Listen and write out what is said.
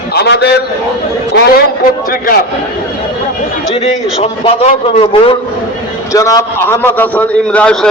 আমাদের কলম পত্রিকার যিনি সম্পাদক এবং মূল জনাব আহমদ হাসান ইমরান।